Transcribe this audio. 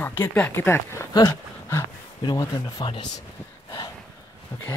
Get back, get back. We don't want them to find us. Okay.